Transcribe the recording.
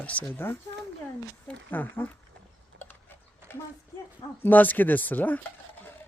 Seda. Saçağım gelmiş. Saçağım. Aha. Maske al. Maske de sıra.